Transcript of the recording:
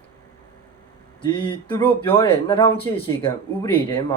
ဒီသူတို့ပြောတဲ့2008အခြေခံဥပဒေထဲမှာ။